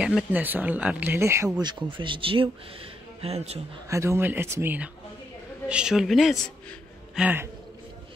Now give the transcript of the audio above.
ما تنعسوا على الأرض، لهلا يحوجكم فاش تجيو. ها أنتم هادو هما الاثمنه، شفتوا البنات؟ ها.